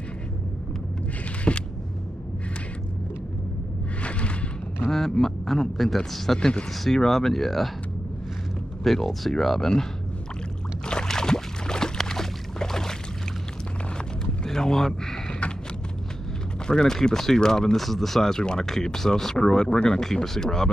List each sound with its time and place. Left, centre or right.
1.5 s speech: left
4.0 s a sound: left
4.8 s a man's voice: centre
8.8 s speech: centre
10.9 s boat: centre
14.4 s boat: centre
16.6 s speech: centre
17.7 s speech: centre
18.4 s speech: left